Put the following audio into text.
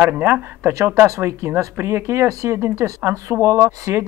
Ar ne, tačiau tas vaikinas priekyje sėdintis ant suolo sėdi.